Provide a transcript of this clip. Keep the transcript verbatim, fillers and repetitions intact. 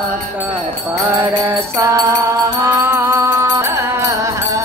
पर।